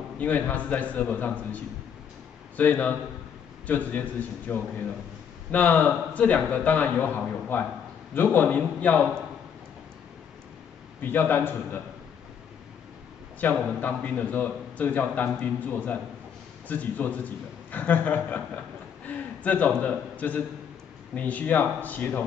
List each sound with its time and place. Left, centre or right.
0.2 s a man's voice: left
11.0 s a man's voice: left
13.4 s a man's voice: left